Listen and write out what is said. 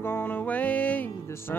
Gone away, the sun.